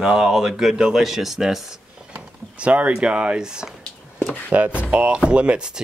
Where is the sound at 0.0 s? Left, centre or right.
Centre.